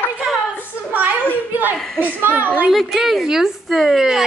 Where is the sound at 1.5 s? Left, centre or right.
Right.